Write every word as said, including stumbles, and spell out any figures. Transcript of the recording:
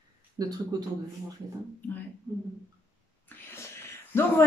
de trucs autour de nous, en fait. Hein. Ouais. Mm. Donc voilà.